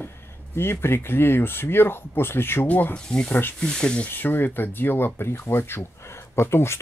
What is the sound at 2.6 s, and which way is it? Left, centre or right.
Speech, left.